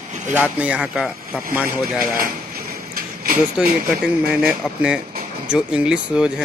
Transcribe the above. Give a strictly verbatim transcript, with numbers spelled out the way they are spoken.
रात में यहाँ का तापमान हो जा रहा है। दोस्तों ये कटिंग मैंने अपने जो इंग्लिश रोज़ है।